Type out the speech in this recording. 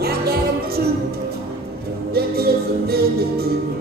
I got 'em too. There isn't anything.